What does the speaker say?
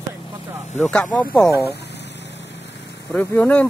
Lho gak apa-apa. Reviewne.